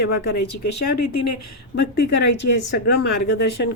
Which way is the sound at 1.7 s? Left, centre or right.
Left.